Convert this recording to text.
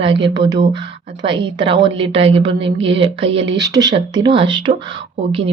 ಆಗಿರ್ಬೋದು ಅಥವಾ ಈ ಥರ 1 ಲೀಟ್ರ್ ಆಗಿರ್ಬೋದು, ನಿಮಗೆ ಕೈಯಲ್ಲಿ ಎಷ್ಟು ಶಕ್ತಿನೋ ಅಷ್ಟು ಹೋಗಿ.